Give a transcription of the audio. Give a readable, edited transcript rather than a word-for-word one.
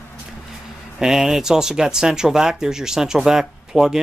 And it's also got central vac. There's your central vac plug-in.